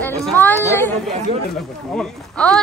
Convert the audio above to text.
El mole.